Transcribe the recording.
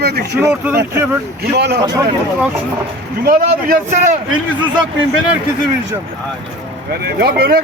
Şunu ortadan ikiye böl. Cumali abi. Al şunu. Cumali abi gelsene. Elinizi uzatmayın, ben herkese vereceğim. Ya börek.